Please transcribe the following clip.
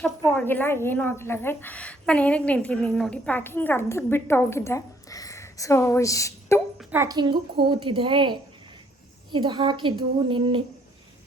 ತಪ್ಪು ಆಗಿಲ್ಲ, ಏನೂ ಆಗಿಲ್ಲ ಗೈಸ್. ನಾನು ಏನಕ್ಕೆ ನಿಂತಿದ್ದೀನಿ ನೋಡಿ, ಪ್ಯಾಕಿಂಗ್ ಅರ್ಧಕ್ಕೆ ಬಿಟ್ಟು ಹೋಗಿದ್ದೆ. ಸೊ ಇಷ್ಟು ಪ್ಯಾಕಿಂಗು ಕೂತಿದೆ. ಇದು ಹಾಕಿದ್ದು ನಿನ್ನೆ.